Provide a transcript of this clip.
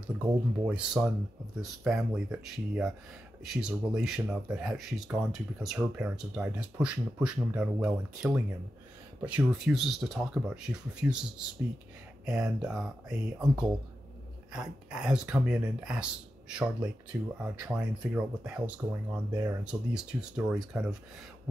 The golden boy son of this family that she's a relation of, that she's gone to because her parents have died, has pushing him down a well and killing him. But she refuses to talk about it. She refuses to speak. And a uncle has come in and asked Shardlake to try and figure out what the hell's going on there. And so these two stories kind of